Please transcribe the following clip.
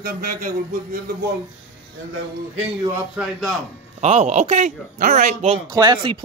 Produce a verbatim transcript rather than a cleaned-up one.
Come back, I will put you in the vault and I will hang you upside down. Oh, okay. Yeah. All right. Well, classy.